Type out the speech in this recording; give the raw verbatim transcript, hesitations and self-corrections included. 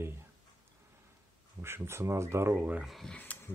В общем, цена здоровая.